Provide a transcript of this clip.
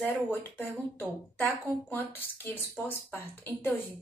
08 perguntou, tá com quantos quilos pós-parto? Então, gente,